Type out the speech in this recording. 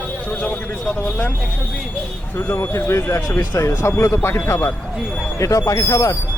সূর্যমুখী বীজ কত বললেন? 120। সূর্যমুখীর বীজ 120 টাকা। সবগুলো তো পাখির খাবার। এটাও পাখির খাবার?